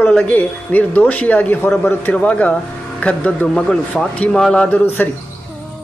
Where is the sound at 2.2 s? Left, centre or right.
Left.